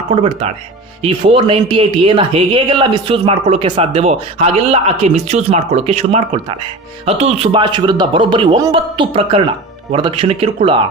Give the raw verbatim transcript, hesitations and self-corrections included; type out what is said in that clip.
ಮಾಡ್ಕೊಂಡು ಬಿಡ್ತಾಳೆ. ಈ four ninety eight ಎನ ಹೇಗೆಲ್ಲ ಮಿಸ್ಯೂಸ್ ಮಾಡ್ಕೊಳ್ಳೋಕೆ ಸಾಧ್ಯವೋ ಹಾಗೆಲ್ಲ ಆಕೆ ಮಿಸ್ಯೂಸ್ ಮಾಡ್ಕೊಳ್ಳೋಕೆ ಶುರು ಮಾಡ್ಕೊಳ್ತಾಳೆ. ಅತುಲ್ ಸುಭಾಷ್ ವಿರುದ್ಧ ಬರೋಬ್ಬರಿ ಒಂಬತ್ತು ಪ್ರಕರಣ, ವರದಕ್ಷಿಣೆ ಕಿರುಕುಳ.